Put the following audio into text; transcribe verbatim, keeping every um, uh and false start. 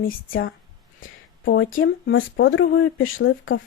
Місця. Потім ми з подругою пішли в кафе.